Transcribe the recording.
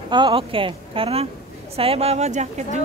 Oh, oke. Karena saya bawa jaket juga.